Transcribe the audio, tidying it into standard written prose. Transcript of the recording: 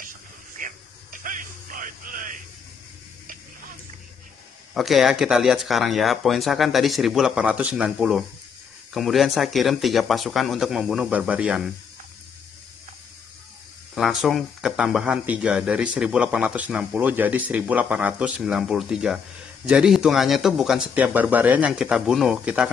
Oke ya, kita lihat sekarang ya. Poin saya kan tadi 1890. Kemudian saya kirim 3 pasukan untuk membunuh barbarian. Langsung ketambahan 3 dari 1890 jadi 1893. Jadi hitungannya itu bukan setiap barbarian yang kita bunuh, kita akan